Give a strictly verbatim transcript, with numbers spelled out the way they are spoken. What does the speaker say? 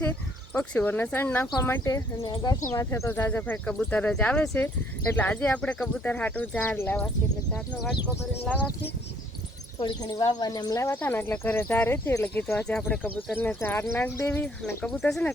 પક્ષીઓને સણ નાખવા માટે. અને અગાસી માથે તો જાજાભાઈ કબૂતર જ આવે છે, એટલે આજે આપણે કબૂતર હાટું ઝાર લાવવા છે. એટલે ઝારનો વાટકો ભરીને લાવવા છે. થોડી ઘણી વાવવાને એમ લાવ્યા હતા ને, એટલે ઘરે ઝાર હતી, એટલે કીધું આજે આપણે કબૂતરને ઝાર નાખી દેવી. અને કબૂતર છે ને.